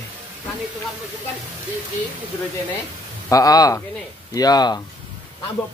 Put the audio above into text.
Kan hitungan mungkin kan iki jero kene. Heeh. Kene. Iya. Nak mbok.